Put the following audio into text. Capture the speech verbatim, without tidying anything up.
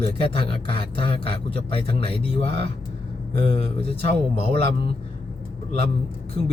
ลือแค่ทางอากาศทางอากาศกูจะไปทางไหนดีวะ เออกูจะเช่าเหมาลำ ลำเครื่องบิน